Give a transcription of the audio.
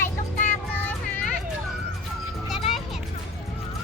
ตรงกลางเลยฮะ จะได้เห็นทั้งคู่